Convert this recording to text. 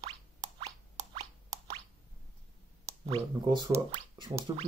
Voilà, donc en soi, je pense que le plus